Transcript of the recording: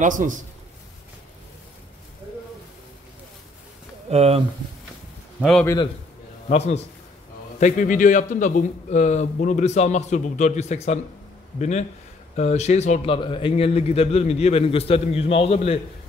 Nasılsınız? Merhaba beyler. Nasılsınız? Tek bir video yaptım da bunu birisi almak istiyor, bu 480 bini. Şey sordular, engelli gidebilir mi diye, benim gösterdiğim yüzme havuza bile.